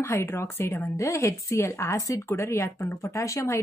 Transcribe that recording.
ஹைட்ராக்சைடை வந்து HCl acid கூட react பண்ணுறோம். பொட்டாசியம்.